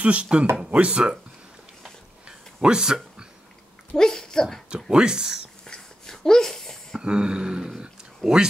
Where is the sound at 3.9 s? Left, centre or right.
Centre.